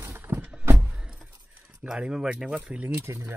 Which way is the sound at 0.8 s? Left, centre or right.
Centre.